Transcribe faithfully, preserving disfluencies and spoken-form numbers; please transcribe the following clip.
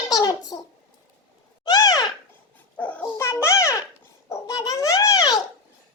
Pen হচ্ছে। দাদা, দাদা ভাই।